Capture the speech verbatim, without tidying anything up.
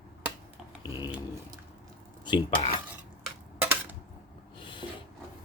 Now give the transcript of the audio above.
อืม สิ้นป่า